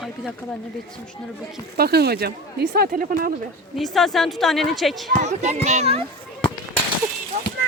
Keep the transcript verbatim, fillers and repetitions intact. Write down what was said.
Ay bir dakika, ben nöbetçiyim, şunlara bakayım. Bakın hocam. Nisa, telefonu alıver. Nisa, sen tut, anneni çek. Tamam.